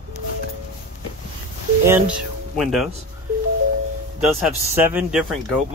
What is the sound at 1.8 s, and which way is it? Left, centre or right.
Speech, centre.